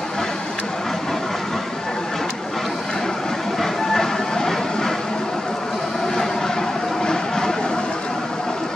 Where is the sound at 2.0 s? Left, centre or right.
Centre.